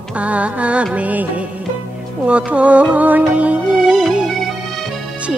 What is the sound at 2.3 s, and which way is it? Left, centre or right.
Music, right.